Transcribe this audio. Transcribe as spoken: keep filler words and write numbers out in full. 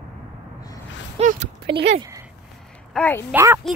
Mm, pretty good. All right, now you.